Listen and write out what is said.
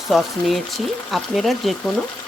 sauce নিয়েছি, আপনারা যে কোনো